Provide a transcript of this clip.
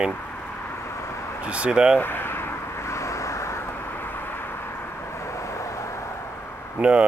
Do you see that? No,